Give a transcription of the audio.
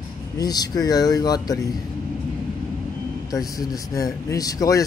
民宿弥生があったりするんですね。民宿多いです。